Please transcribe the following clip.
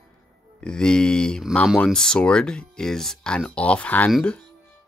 The Mammon sword is an offhand.